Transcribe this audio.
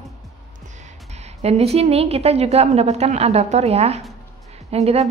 Dan di sini kita juga mendapatkan adaptor ya. Dan kita